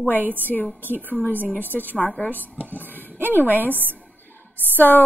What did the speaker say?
Way to keep from losing your stitch markers. Anyways, so.